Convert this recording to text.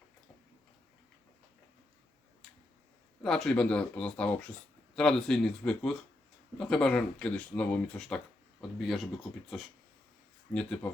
Raczej będę pozostawał przy tradycyjnych, zwykłych. No chyba że kiedyś znowu mi coś tak odbije, żeby kupić coś nietypowego.